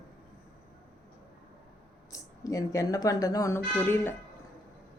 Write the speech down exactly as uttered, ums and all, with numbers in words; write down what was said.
எனக்கு என்ன பண்ணுறதுன்னு ஒன்றும் புரியல.